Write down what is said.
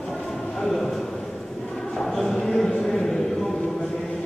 Allora,